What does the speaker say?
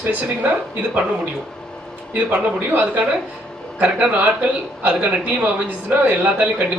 ஸ்பெசிஃபிக்னா இது பண்ண முடியும், இது பண்ண முடியும். அதுக்கான கரெக்டான ஆட்கள், அதுக்கான டீம் அமைஞ்சிச்சுன்னா எல்லாத்தாலையும் கண்டிப்பாக.